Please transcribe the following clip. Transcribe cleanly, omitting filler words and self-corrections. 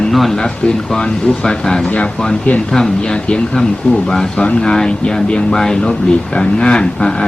นอนหลับตื่นก่อน อุปัฏฐากอย่าผ่อนเพียรธรรม อย่าเถียงคำครูบาสอนง่าย อย่าเบี่ยงบ่ายหลบหลีกการงาน พระอา